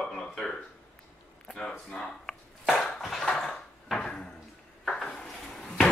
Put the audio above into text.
Up in a third. No, it's not.